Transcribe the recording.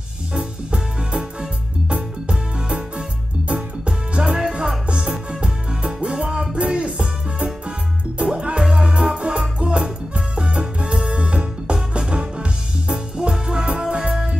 Jamaicans, we want peace. We island not want good. Put crime away.